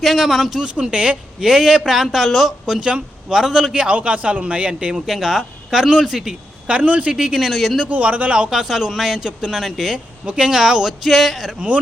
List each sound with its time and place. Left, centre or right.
0.0 s a man's voice: centre
0.6 s speech: right
1.5 s speech: centre
2.8 s speech: right
3.3 s speech: centre
3.9 s a man's voice: right
5.0 s speech: centre
6.7 s a man's voice: right
7.3 s a man's voice: centre
7.9 s a man's voice: right
8.4 s speech: centre
10.2 s speech: centre